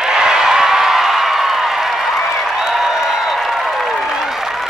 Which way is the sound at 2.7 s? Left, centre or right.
Centre.